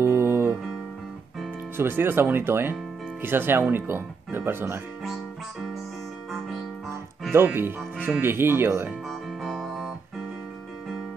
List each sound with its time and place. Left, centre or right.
0.0 s music: right
1.8 s speech: right
2.7 s music: right
3.7 s speech: right
7.5 s speech: right
9.4 s music: centre